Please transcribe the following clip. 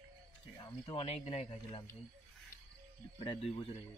আমি তো অনেক দিন আগে খাইছিলাম, সেই প্রায় 2 বছর হয়ে গেছে।